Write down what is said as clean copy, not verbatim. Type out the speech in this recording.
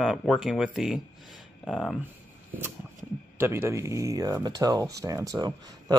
Working with the WWE Mattel stand, so